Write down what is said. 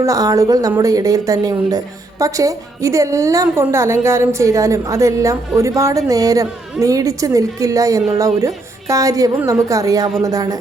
ആളുകൾ നമ്മുടെ ഇടയിൽ തന്നെയുണ്ട്. പക്ഷേ ഇതെല്ലാം കൊണ്ട് അലങ്കാരം ചെയ്താലും അതെല്ലാം ഒരുപാട് നേരം നീടിച്ച് നിൽക്കില്ല എന്നുള്ള ഒരു കാര്യവും നമുക്കറിയാവുന്നതാണ്.